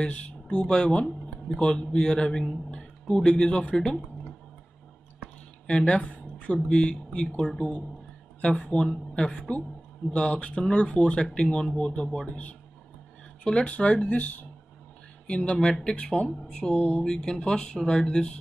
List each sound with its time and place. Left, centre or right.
0.0 s speech: left
2.7 s a sound: left
3.3 s speech: centre
5.7 s speech: centre